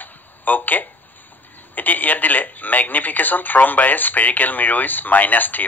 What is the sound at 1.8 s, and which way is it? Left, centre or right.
Speech, left.